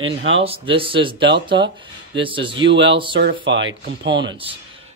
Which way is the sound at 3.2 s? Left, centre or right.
Right.